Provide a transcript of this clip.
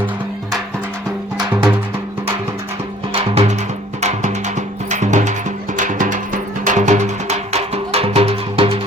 (no speech)